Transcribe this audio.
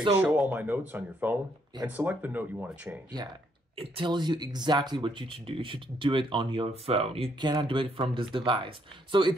So show all my notes on your phone and select the note you want to change. Yeah, it tells you exactly what you should do. You should do it on your phone. You cannot do it from this device. So it